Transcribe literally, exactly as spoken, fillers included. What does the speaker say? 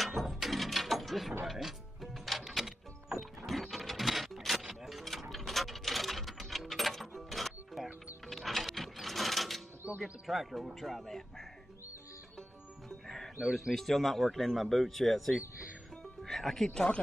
This way. Let's go get the tractor. We'll try that. Notice me still not working in my boots yet. See, I keep talking.